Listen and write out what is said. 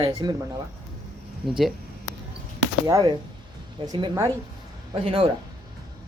Cement બનાવવા નીચે. એ આવે સિમેન્ટ મારી પછી નવરા.